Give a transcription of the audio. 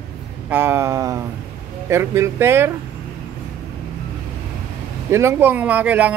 Air filter. Yan lang po ang mga kailangan.